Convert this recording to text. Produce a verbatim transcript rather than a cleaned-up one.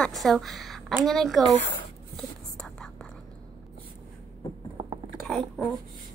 So I'm gonna go get the stuff out that I need. Okay, well.